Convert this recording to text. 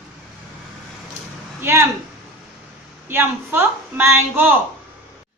M. M for mango.